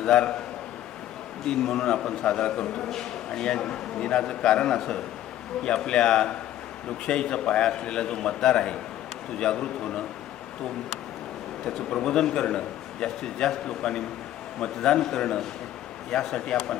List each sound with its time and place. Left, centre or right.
0.0 s a man's voice: centre
1.4 s a man's voice: centre
11.6 s a man's voice: centre